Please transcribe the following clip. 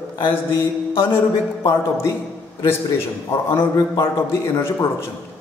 as the anaerobic part of the respiration or anaerobic part of the energy production.